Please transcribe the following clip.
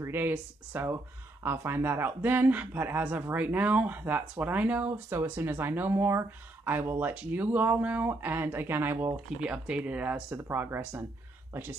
3 days, so I'll find that out then. But as of right now, that's what I know. So as soon as I know more, I will let you all know. And again, I will keep you updated as to the progress and let you